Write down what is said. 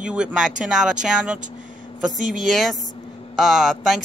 You with my $10 challenge for CVS. Thanks.